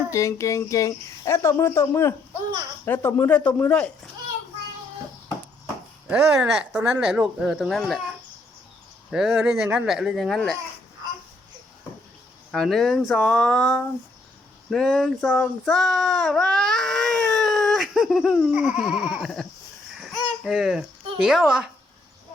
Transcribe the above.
เก่งเก่งเก่งเอ้ยตบมือตบมือ เออตบมือด้วยตบมือด้วย เออนั่นแหละตรงนั้นแหละลูกเออตรงนั้นแหละ เออเล่นอย่างนั้นแหละเล่นอย่างนั้นแหละ เอาหนึ่งสอง หนึ่งสองสามว้าว เออเดี๋ยวเหรอ